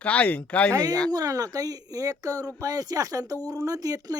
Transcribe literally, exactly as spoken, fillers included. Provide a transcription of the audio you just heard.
काय आहे, काय नाही? काही उराना, काही एक रुपया शासन तर उरूनच येत नाही.